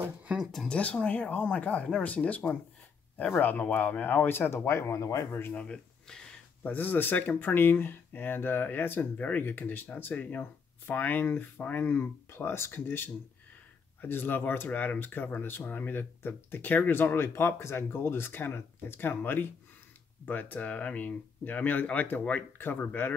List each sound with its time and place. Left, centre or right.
0.4 s speech: centre
0.7 s speech: centre; by 5.5 s left
5.5 s speech: centre
6.6 s speech: left
12.3 s speech: left